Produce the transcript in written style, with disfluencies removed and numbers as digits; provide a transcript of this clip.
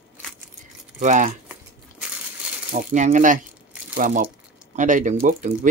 Và một ngăn ở đây và một ở đây đựng bút đựng viết.